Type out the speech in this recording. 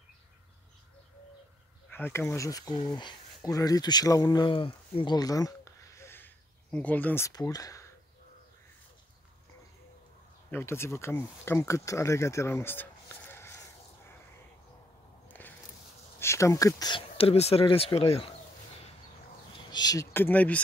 Hai că am ajuns cu răritul și la un golden. Un golden spur. Ia uitați-vă cam cât a legat el anul ăsta. Și cam cât trebuie să răresc eu la el. Și cât naibii.